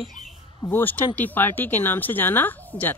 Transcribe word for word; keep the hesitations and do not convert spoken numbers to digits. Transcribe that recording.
Boston T party के नाम से जाना जाता।